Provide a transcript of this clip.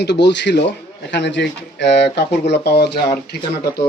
কিন্তু বলছিল এখানে যে কাপড়গুলো পাওয়া যায়, আর ঠিকানাটা তো।